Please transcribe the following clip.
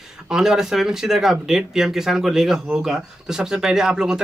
आने वाले समय में किसी तरह का अपडेट पीएम किसान को लेकर होगा तो सबसे पहले आप लोगों तक।